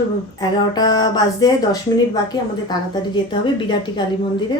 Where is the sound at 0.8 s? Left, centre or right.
Centre.